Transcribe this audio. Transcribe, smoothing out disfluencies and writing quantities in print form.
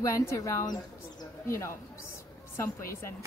Went around, someplace and